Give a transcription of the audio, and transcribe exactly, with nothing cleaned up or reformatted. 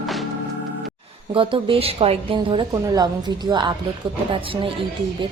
গত বেশ কয়েকদিন ধরে কোনো long video upload করতে পারছি না ইউটিউবে।